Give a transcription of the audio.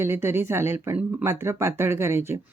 तरी चालेल, पण मात्र पातळ करायचे.